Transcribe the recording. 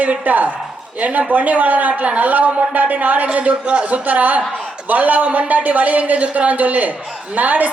விட்டா என்ன பொன்னி வள நாட்டுல நல்லாவ மொண்டாட்டி நாடு எங்க சுத்துறா, வல்லாவ மொண்டாட்டி வழி எங்க சுத்துறான்னு சொல்லி நாடு.